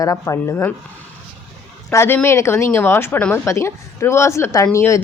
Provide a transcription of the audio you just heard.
பண்ணுவேன். அதுவுமே எனக்கு வந்து இங்கே வாஷ் பண்ணும்போது பார்த்திங்கன்னா ரிவர்ஸில் தண்ணியோ.